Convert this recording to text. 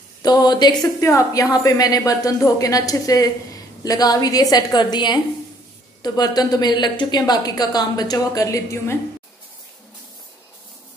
तो देख सकते हो आप, यहाँ पे मैंने बर्तन धो के ना अच्छे से लगा भी दिए, सेट कर दिए हैं। तो बर्तन तो मेरे लग चुके हैं, बाकी का काम बचा हुआ कर लेती हूँ मैं।